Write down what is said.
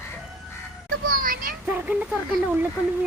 തുറക്കണ്ട തുറക്കണ്ട, ഉള്ളിക്കൊണ്ട്.